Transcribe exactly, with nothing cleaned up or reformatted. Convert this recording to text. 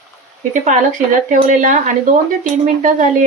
इथे पालक शिजत ठेवलेला आणि दोन ते तीन मिनिटं झाली.